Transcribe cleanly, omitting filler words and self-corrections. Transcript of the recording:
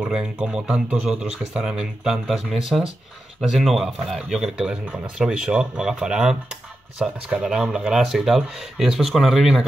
Corrent como tantos otros que estarán en tantas mesas, la gent no ho agafarà. Jo crec que la gent quan es trobi això ho agafarà, es quedarà amb la gràcia i tal, i després quan arribin a